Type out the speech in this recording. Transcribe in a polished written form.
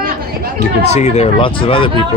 You can see there are lots of other people.